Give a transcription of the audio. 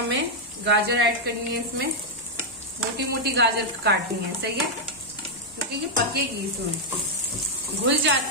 हमें गाजर ऐड करनी है इसमें, मोटी मोटी गाजर काटनी है, सही है, क्योंकि ये पकेगी इसमें, घुल जाती।